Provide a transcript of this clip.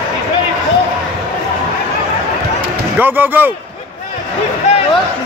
Go, go, go.